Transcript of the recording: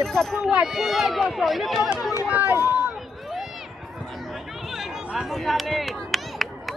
Go full wide, full wide, go, so. Little bit full wide. Vamos, Alex.